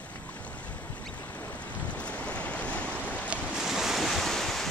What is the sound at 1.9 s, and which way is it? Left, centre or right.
Waves, left.